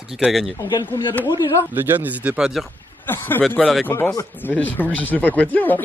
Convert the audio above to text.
C'est qui qui a gagné? On gagne combien d'euros déjà? Les gars, n'hésitez pas à dire ça peut être quoi la récompense. Mais j'avoue que je sais pas quoi dire là.